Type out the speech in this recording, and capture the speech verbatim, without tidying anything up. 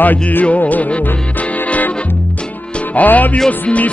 Adiós, adiós mi.